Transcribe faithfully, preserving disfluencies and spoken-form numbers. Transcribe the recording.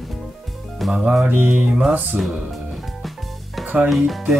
曲がります。回転。